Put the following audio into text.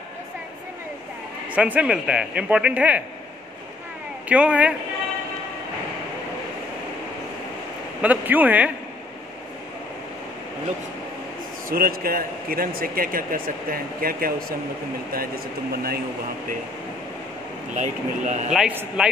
ये सन से मिलता है। सन से मिलता है। इम्पोर्टेंट है? हाँ। क्यों है? मतलब क्यों है? हम लोग सूरज का किरण से क्या क्या कर सकते हैं, क्या क्या उससे हम लोग को मिलता है। जैसे तुम बनाई हो वहाँ पे लाइट मिल रहा है। लाइट।